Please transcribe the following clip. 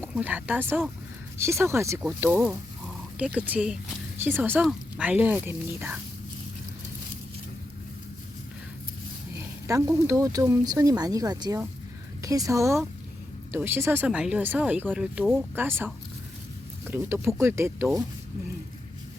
콩을 다 따서 씻어가지고 또 깨끗이 씻어서 말려야 됩니다. 네, 땅콩도 좀 손이 많이 가지요. 캐서 또 씻어서 말려서 이거를 또 까서 그리고 또 볶을 때 또.